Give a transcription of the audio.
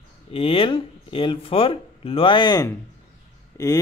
L, L for lion.